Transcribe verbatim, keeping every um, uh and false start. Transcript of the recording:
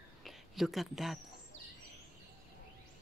Look at that.